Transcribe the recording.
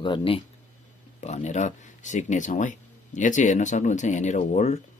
गर्ने भनेर सिक्नेछौँ है। यो चाहिँ हेर्न सक्नुहुन्छ, यहाँनिर होल्ड।